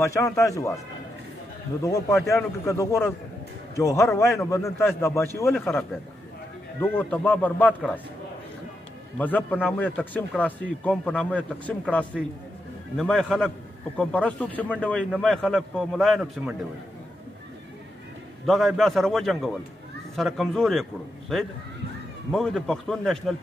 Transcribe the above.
بادشاهان تاسو واست، نو دغو پارټیانو کې که دغو جوهر وای نو بدن تاسو دا بادشاهي ولې خرابه ده؟ دغو تباه برباد کړاست، مذهب په نامه یې تقسیم کړاستي، قوم په نامه یې تقسیم کړاستي. نیمه خلک په قوم پرستو پسې منډه وایي، نیمه خلک په ملایانو پسې منډه وایي. دغه یې بیا سره وجنګول، سره کمزور یې کړو. صحیح ده. موږ د پښتون نېشنل.